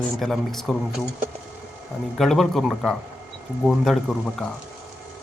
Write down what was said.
त्याला मिक्स करून घेऊ आणि गडबड करू नका, गोंधळ करू नका.